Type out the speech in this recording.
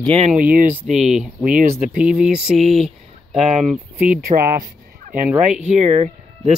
Again, we use the PVC feed trough, and right here,